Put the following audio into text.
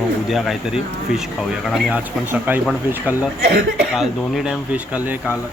उद्या काहीतरी फिश खाऊया, कारण आम्ही आज पण सकाळी पण फिश खाल्लं, काल दोन्ही टाईम फिश खाल्ले काल.